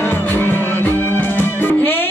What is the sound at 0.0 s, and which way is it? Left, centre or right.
Music, left.